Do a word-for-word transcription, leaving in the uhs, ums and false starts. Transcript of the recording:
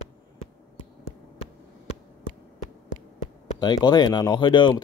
Đấy, có thể là nó hơi đơ một.